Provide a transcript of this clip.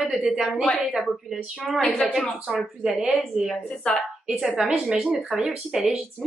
De déterminer quelle est ta population, avec laquelle tu te sens le plus à l'aise. C'est ça. Et ça te permet, j'imagine, de travailler aussi ta légitimité.